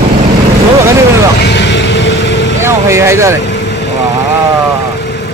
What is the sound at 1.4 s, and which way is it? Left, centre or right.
Music, left.